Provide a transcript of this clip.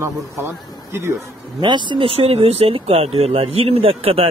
Hamburg falan gidiyor. Mersin'de şöyle bir özellik var diyorlar. 20 dakikada